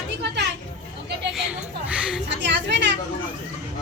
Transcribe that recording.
সাথী আসবে না।